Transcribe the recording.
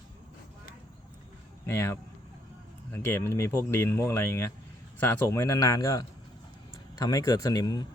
นี่ครับ สังเกตมันจะมีพวกดินพวกอะไรอย่างเงี้ยสะสมไว้นานๆก็ ทำให้เกิดสนิม